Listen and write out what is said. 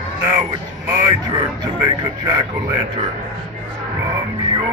Now it's my turn to make a jack-o'-lantern. From your